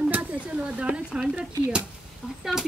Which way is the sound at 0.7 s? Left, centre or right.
Right.